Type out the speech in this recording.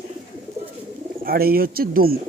আর এই হচ্ছে দুম।